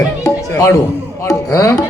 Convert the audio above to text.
பாடுவோம்.